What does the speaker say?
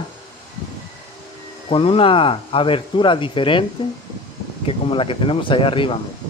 Con una abertura diferente que como la que tenemos allá arriba.